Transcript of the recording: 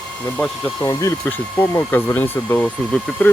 Не бачить автомобіль, пишеть помилка, зверніться до служби підтримки.